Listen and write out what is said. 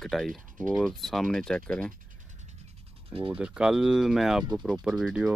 कटाई, वो सामने चेक करें, वो उधर। कल मैं आपको प्रॉपर वीडियो।